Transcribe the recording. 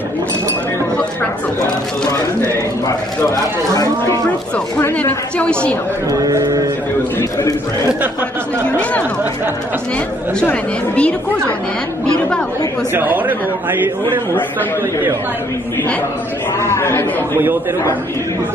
Hot pretzel。 Hot pretzel。これね、めっちゃ美味しいの。これ私の夢なの。私ね、将来ね、ビール工場ね、ビールバーをオープンする。じゃあ俺も、はい、俺もおっさんといてよ。え？もう酔うてるから。